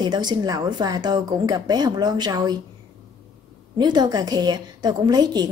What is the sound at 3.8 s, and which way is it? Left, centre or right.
A woman's voice, centre.